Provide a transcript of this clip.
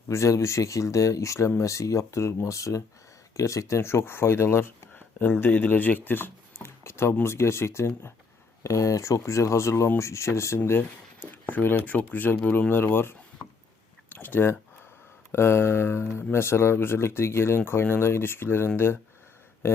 Güzel bir şekilde işlenmesi, yaptırılması gerçekten çok faydalar elde edilecektir. Kitabımız gerçekten çok güzel hazırlanmış. İçerisinde şöyle çok güzel bölümler var. İşte mesela özellikle gelin kaynana ilişkilerinde.